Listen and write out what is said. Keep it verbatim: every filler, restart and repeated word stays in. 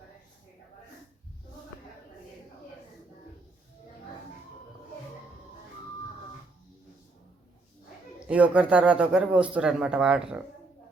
ఇక ఒకరి తర్వాత ఒకరు పోస్తున్నారు అనమాట వాటర్.